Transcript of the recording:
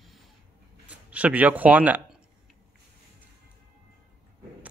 是比较宽的。